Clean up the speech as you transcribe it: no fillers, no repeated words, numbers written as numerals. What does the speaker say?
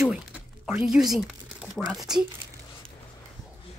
Doing? Are you using gravity?